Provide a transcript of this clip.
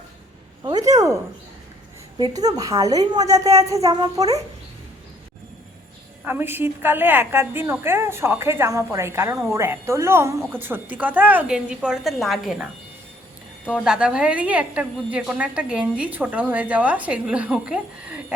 ওই তো বেটু তো ভালোই মজাতে আছে জামা পরে। আমি শীতকালে এক আধ দিন ওকে শখে জামা পরাই, কারণ ওর এত লোম, ওকে সত্যি কথা গেঞ্জি পরাতে লাগে না। তো দাদা ভাইয়েরই একটা যে কোনো একটা গেঞ্জি ছোট হয়ে যাওয়া, সেগুলো ওকে।